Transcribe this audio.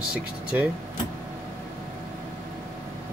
62.